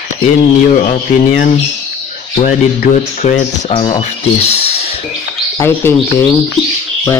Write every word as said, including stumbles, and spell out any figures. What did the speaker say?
In your opinion, why did God create all of this? I thinking.